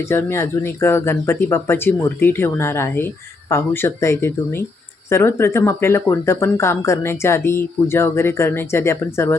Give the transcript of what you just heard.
त्याच्यावर मी अजून एक गणपती बाप्पाची मूर्ती ठेवणार आहे. पाहू शकता इथे तुम्ही. सर्वात प्रथम आपल्याला कोणतं पण काम करण्याच्या आधी, पूजा वगैरे करण्याच्या आधी आपण सर्वात